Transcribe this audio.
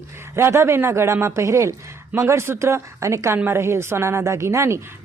રાધાબેનના ગળામાં પહેરેલ મંગળસૂત્ર અને કાનમાં રહેલ સોનાના દાગીનાની.